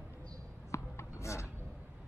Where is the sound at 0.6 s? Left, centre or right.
Left.